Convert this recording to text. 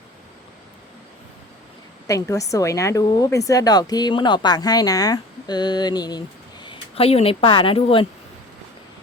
แต่งตัวสวยนะดูเป็นเสื้อดอกที่มื่อหนอปากให้นะ เออ นี่นี่ เขาอยู่ในป่านะทุกคน